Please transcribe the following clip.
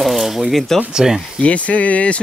Movimiento. Sí. Y ese es.